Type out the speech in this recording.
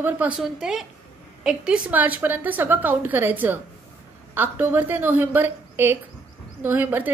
ऑक्टोबरपासून ते 31 मार्चपर्यंत सगळं काउंट करायचं. ऑक्टोबर ते नोव्हेंबर एक, नोव्हेंबर ते.